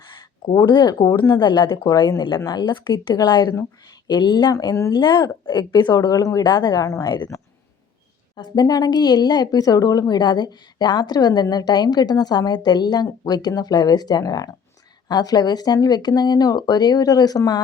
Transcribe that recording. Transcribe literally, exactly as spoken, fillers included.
കൂടുതൽ കൂടുന്നതല്ലാതെ കുറയുന്നില്ല. നല്ല സ്കിറ്റുകളായിരുന്നു എല്ലാം. എല്ലാ എപ്പിസോഡുകളും വിടാതെ കാണുമായിരുന്നു. ഹസ്ബൻഡാണെങ്കിൽ എല്ലാ എപ്പിസോഡുകളും വിടാതെ രാത്രി വന്നിരുന്ന് ടൈം കിട്ടുന്ന സമയത്തെല്ലാം വെക്കുന്ന ഫ്ലവേഴ്സ് ചാനലാണ്. ആ ഫ്ലവേഴ്സ് ചാനൽ വെക്കുന്നതിന് ഒരേ ഒരു റീസൺ.